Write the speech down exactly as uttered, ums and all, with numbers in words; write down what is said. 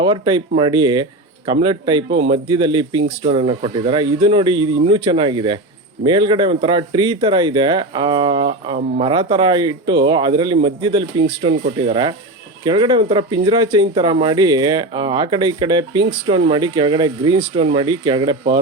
Flower type ಮಾಡಿ, ಕಮಲದ type, ಮಧ್ಯದಲ್ಲಿ ಪಿಂಕ್ ಸ್ಟೋನನ್ನು ಕೊಟ್ಟಿದ್ದಾರೆ. ಇದು ನೋಡಿ, ಇದು ಇನ್ನೂ ಚೆನ್ನಾಗಿದೆ. ಮೇಲ್ಗಡೆ ಒಂಥರ ಟ್ರೀ ಥರ ಇದೆ. ಆ, ಆ ಮರ ಥರ ಇಟ್ಟು ಅದರಲ್ಲಿ ಮಧ್ಯದಲ್ಲಿ ಪಿಂಕ್ ಸ್ಟೋನ್ ಕೊಟ್ಟಿದ್ದಾರೆ. ಕೆಳಗಡೆ ಒಂಥರ ಪಿಂಜರಾ ಚೈನ್ ಥರ ಮಾಡಿ, ಆ, ಆ ಕಡೆ ಈ ಕಡೆ ಪಿಂಕ್ ಸ್ಟೋನ್ ಮಾಡಿ, ಕೆಳಗಡೆ ಗ್ರೀನ್ ಸ್ಟೋನ್ ಮಾಡಿ, ಕೆಳಗಡೆ ಪರ್ಲ್.